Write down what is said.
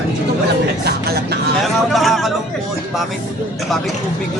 Ito walang nagkakalat na Kaya nga nakakalungkot, bakit po bigla